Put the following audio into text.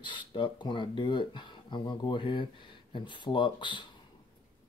Stuck when I do it. I'm going to go ahead and flux.